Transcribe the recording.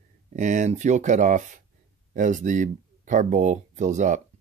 and fuel cutoff as the carb bowl fills up.